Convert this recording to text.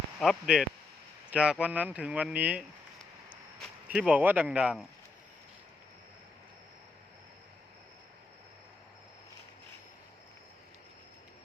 อัปเดต จากวันนั้นถึงวันนี้ ที่บอกว่าด่างๆ